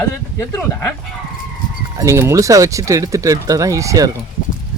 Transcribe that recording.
அது எடுத்துருண்டா. நீங்கள் முழுசாக வச்சுட்டு எடுத்துட்டு எடுத்தால் தான் ஈஸியாக இருக்கும்.